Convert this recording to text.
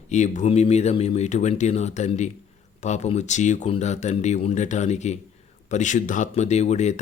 ఈ భూమి మీద మేము ఎటువంటి నా తండ్రి పాపము చేయకుండా తండ్రి ఉండటానికి పరిశుద్ధాత్మ దేవుడే.